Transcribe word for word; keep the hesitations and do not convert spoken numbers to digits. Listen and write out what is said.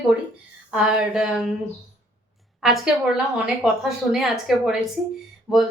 পরি। আর আজকে পড়লাম, অনেক কথা শুনে আজকে পড়েছি। বল।